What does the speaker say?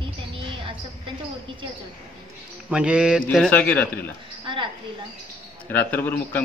त्यांनी असं त्यांच्या ओळखीचे होते. म्हणजे दिवसा की रात्रीला? रात्रीला. रात्रभर मुक्काम.